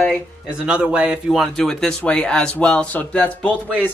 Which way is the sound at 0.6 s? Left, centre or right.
Centre.